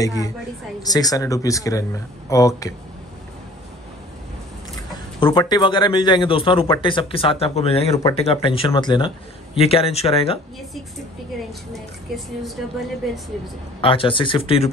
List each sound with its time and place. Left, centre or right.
0.0 s speech: centre
5.2 s speech: centre
13.7 s speech: centre